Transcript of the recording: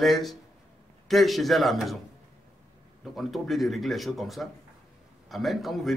l'aise que chez elle à la maison. Donc on est obligé de régler les choses comme ça. Amen. Quand vous venez